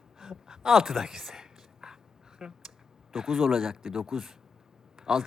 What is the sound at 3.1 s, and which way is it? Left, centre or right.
A man's voice, centre.